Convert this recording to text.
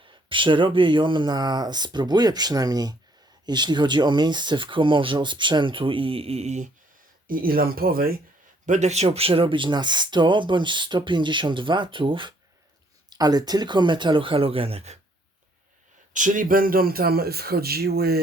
Przerobię ją na, spróbuję przynajmniej, jeśli chodzi o miejsce w komorze, o sprzętu i lampowej, będę chciał przerobić na 100 bądź 150 watów, ale tylko metalohalogenek. Czyli będą tam wchodziły.